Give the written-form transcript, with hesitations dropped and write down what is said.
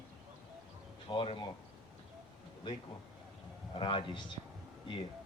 Творимо велику радість і.